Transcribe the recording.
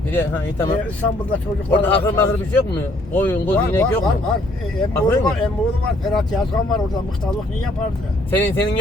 Nereye? Ha iyi tamam. İstanbul'da çocuklar var, Orada ahır mahır bir şey yok mu? Koyun, kuzu, inek yok Var, var, var, mu? Var. Emmoğlu var, Ahır mı? Emmoğlu var, Ferhat Yazgan var orada. Muhtarlık niye yapardı? Senin.